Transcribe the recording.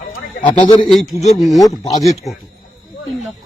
আপনাদের এই পুজোর মোট বাজেট কত? 3 লক্ষ।